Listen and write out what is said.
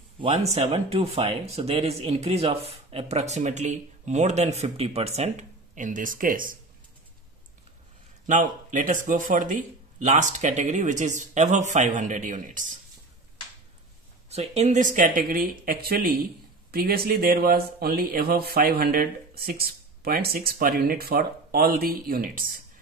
1725. So there is increase of approximately more than 50% in this case. Now let us go for the last category, which is above 500 units. So in this category, actually previously there was only above 500 6.6 per unit for all the units.